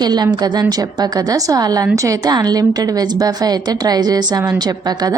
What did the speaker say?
వెళ్ళాం కదా అని చెప్పా కదా. సో ఆ లంచ్ అయితే unlimited veg buffet అయితే ట్రై చేసామని చెప్పా కదా.